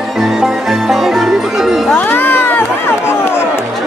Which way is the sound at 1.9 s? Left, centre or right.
Left.